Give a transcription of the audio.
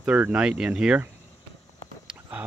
Third night in here.